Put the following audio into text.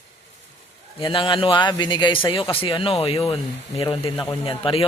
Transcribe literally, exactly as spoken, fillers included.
Yan ang ano ha, binigay sa'yo kasi ano, yun. Meron din ako niyan. Pareho.